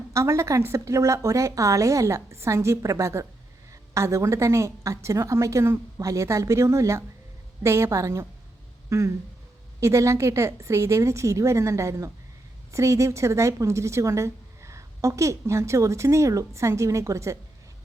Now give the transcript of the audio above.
അവളുടെ കൺസെപ്റ്റിലുള്ള ഒരേ ആളേ അല്ല സഞ്ജീവ് പ്രഭാകർ. അതുകൊണ്ട് തന്നെ അച്ഛനോ അമ്മയ്ക്കൊന്നും വലിയ താല്പര്യമൊന്നുമില്ല, ദയ പറഞ്ഞു. ഇതെല്ലാം കേട്ട് ശ്രീദേവിന് ചിരി വരുന്നുണ്ടായിരുന്നു. ശ്രീദേവ് ചെറുതായി പുഞ്ചിരിച്ചുകൊണ്ട്, ഓക്കെ, ഞാൻ ചോദിച്ചെന്നേ ഉള്ളൂ സഞ്ജീവിനെക്കുറിച്ച്.